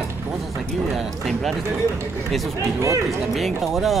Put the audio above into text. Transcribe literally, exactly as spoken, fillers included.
Cosas aquí, a sembrar estos, esos pilotes también. Ahora.